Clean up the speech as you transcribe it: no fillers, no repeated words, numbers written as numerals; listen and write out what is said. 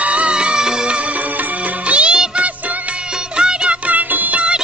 ഈ വസുന്ധര.